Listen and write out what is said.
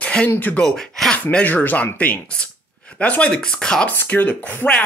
tend to go half measures on things. That's why the cops scare the crap